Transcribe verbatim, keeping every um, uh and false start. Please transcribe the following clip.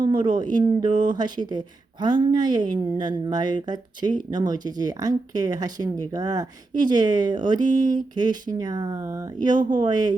인도하시되 광야에 있는 말같이 넘어지지 않게 하신 이가 이제 어디 계시냐? 여호와의.